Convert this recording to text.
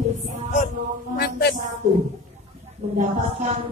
Nomor 1 mendapatkan.